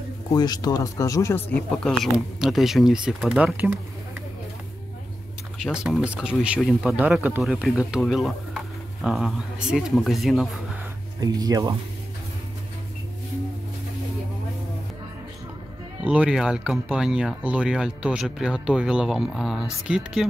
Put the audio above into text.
Кое-что расскажу сейчас и покажу. Это еще не все подарки. Сейчас вам расскажу еще один подарок, который приготовила сеть магазинов Ева. L'Oreal, компания L'Oreal тоже приготовила вам скидки.